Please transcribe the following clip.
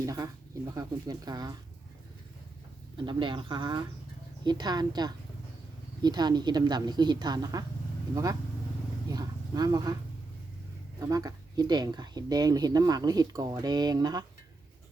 นะคะ เห็นไหมคะเพื่อนๆคะ อันดับแรกนะคะเห็ดทานจ้ะ เห็ดทานนี่เห็ดดำๆนี่คือเห็ดทานนะคะ เห็นไหมคะ นี่ค่ะงามไหมคะ ต่อมากับเห็ดแดงค่ะ เห็ดแดงหรือเห็ดน้ำหมากหรือเห็ดก่อแดงนะคะ